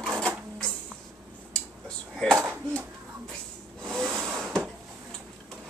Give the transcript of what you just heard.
That's hair.